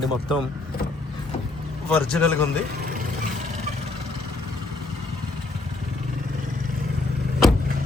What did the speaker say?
మొత్తం ఒరిజినల్గా ఉంది.